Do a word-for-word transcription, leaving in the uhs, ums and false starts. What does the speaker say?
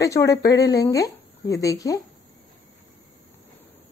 चौड़े पेड़े लेंगे, ये देखिए।